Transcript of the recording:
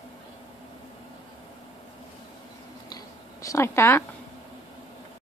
Just like that.